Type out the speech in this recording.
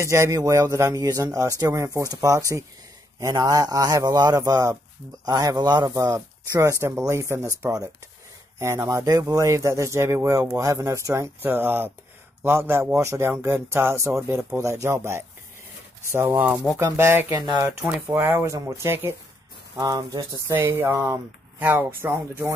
Is JB Weld that I'm using, steel reinforced epoxy, and I have a lot of trust and belief in this product, and I do believe that this JB Weld will have enough strength to lock that washer down good and tight, so it'll be able to pull that jaw back. So we'll come back in 24 hours and we'll check it just to see how strong the joint.